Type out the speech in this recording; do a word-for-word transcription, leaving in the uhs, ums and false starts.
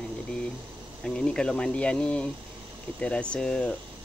Jadi yang ini kalau mandian ni kita rasa.